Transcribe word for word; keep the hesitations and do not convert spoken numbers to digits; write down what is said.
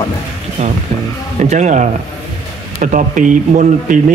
OK អញ្ចឹងអឺបន្ទាប់ពីមុនពីនេះ។